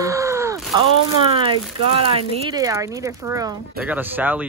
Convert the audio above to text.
Oh my god, I need it. I need it for real. They got a Sally.